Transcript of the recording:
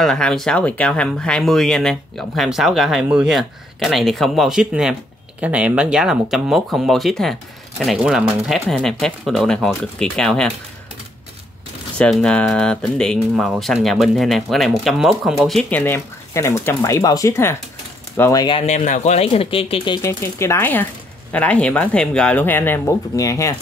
Là 26 về cao 20 nha anh em, rộng 26 cao 20 ha. Cái này thì không bao ship anh em. Cái này em bán giá là 101 không bao ship ha. Cái này cũng là bằng thép ha anh em, thép có độ đàn hồi cực kỳ cao ha. Sơn tĩnh điện màu xanh nhà binh ha anh em. Cái này 101 không bao ship nha anh em. Cái này 170 bao ship ha. Rồi ngoài ra anh em nào có lấy cái đáy ha. Cái đáy thì em bán thêm rồi luôn ha anh em, 40.000 ha.